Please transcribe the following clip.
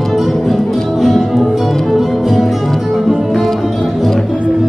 (no speech)